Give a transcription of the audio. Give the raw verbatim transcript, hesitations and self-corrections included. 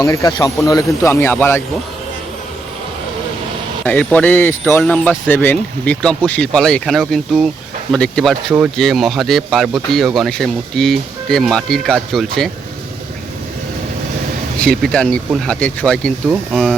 রঙের কাজ সম্পূর্ণ হলে কিন্তু আমি আবার আসবো। এরপরে stall number seven, Bikrampur শিল্পালয়। এখানেও কিন্তু তোমরা দেখতে পাচ্ছ যে মহাদেব, পার্বতী ও গণেশের মূর্তিতে মাটির কাজ চলছে। শিল্পী তার নিপুণ হাতের ছোঁয়ায় কিন্তু।